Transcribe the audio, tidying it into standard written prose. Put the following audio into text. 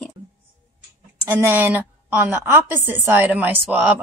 And then on the opposite side of my swab,